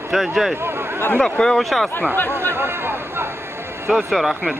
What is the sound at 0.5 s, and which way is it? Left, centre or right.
Speech, right.